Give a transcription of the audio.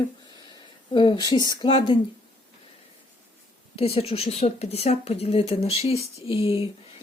В 6 складень 1650 поділити на 6 і.